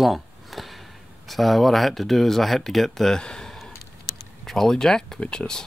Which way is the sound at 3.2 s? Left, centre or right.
Centre.